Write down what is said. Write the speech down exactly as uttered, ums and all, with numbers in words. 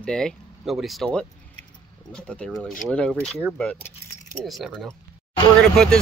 Day. Nobody stole it. Not that they really would over here, but you just never know. We're gonna put this